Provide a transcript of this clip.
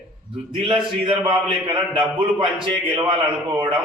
దుద్దిళ్ల శ్రీధర్ బాబు లెక్కన డబ్బులు పంచే గెలవాలనుకోవడం.